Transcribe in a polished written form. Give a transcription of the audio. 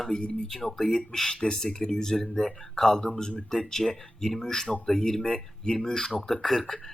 Ve 22.70 destekleri üzerinde kaldığımız müddetçe 23.20, 23.40.